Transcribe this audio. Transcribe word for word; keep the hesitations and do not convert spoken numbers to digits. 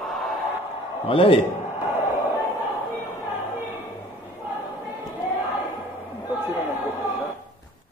Olha aí.